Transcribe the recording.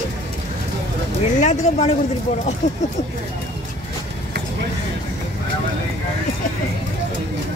எல்லாத்துக்கும் பணம் கொடுத்துட்டு போகிறோம்.